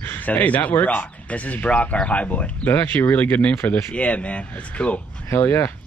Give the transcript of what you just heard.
So hey, that works. Brock. This is Brock, our Highboy. That's actually a really good name for this. Yeah, man, it's cool. Hell yeah.